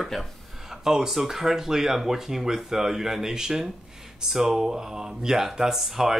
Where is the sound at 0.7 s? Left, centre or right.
Centre.